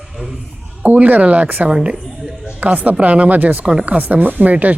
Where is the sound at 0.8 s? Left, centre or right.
Right.